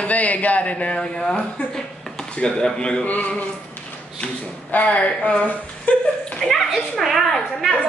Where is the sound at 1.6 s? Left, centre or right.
Left.